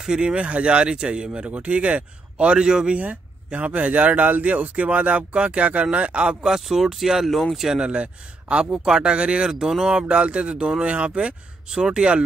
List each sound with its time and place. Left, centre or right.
0.0 s speech: centre
3.0 s speech: right
6.4 s speech: centre
7.8 s speech: right